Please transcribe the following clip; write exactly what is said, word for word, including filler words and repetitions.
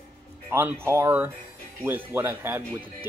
On par with what I've had with the